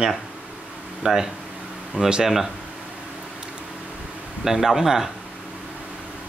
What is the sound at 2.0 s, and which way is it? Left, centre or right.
Speech, right.